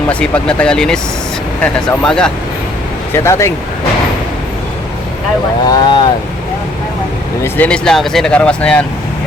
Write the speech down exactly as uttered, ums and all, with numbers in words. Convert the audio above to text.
Masipag na tagalinis sa umaga. Siya tating. Yan. Linis-linis lang kasi nakarwas na yan.